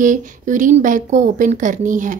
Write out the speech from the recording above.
ये urine bag को open करनी है।